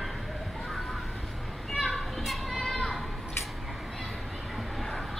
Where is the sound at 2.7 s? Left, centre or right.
Centre.